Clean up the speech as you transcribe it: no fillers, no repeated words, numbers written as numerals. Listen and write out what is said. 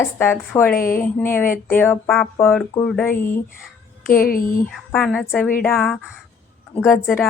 असतात. फळे, नैवेद्य, पापड, कुरडई, केळी, पानाचा विडा, गजरा.